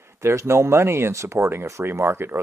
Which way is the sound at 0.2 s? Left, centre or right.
Right.